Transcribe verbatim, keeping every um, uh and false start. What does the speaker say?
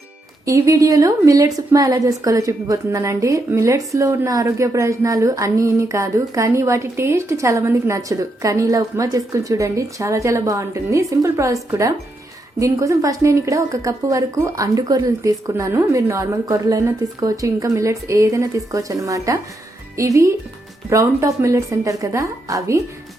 ఈ వీడియోలో మిల్లెట్స్ ఉప్మా ఎలా చేసుకోవాలో చూపిపోతున్నానండి. మిల్లెట్స్లో ఉన్న ఆరోగ్య ప్రయోజనాలు అన్నీ ఇన్ని కాదు, కానీ వాటి టేస్ట్ చాలా మందికి నచ్చదు. కానీ ఇలా ఉప్మా చేసుకుని చూడండి, చాలా చాలా బాగుంటుంది. సింపుల్ ప్రాసెస్ కూడా. దీనికోసం ఫస్ట్ నేను ఇక్కడ ఒక కప్పు వరకు అండు కొర్రలు తీసుకున్నాను. మీరు నార్మల్ కొర్రలైనా తీసుకోవచ్చు, ఇంకా మిల్లెట్స్ ఏదైనా తీసుకోవచ్చు అనమాట. ఇవి brown top millets అంటారు కదా, అవి.